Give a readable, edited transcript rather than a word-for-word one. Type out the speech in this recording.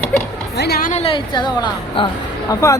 അത് ഞാനല്ല കഴിച്ചത്, ഓളാ. ആ, അപ്പൊ.